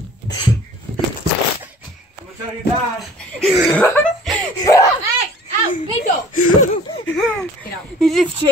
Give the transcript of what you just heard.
I'm gonna tell your dad. Hey, out, Basil! Get out. He just.